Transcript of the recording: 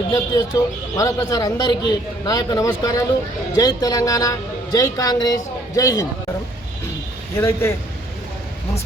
విజ్ఞప్తి చేస్తూ మరొకసారి అందరికీ నా యొక్క నమస్కారాలు. జై తెలంగాణ, జై కాంగ్రెస్, జై హింద్. ఏదైతే